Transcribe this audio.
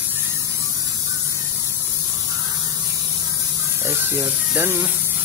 Yes, we are done.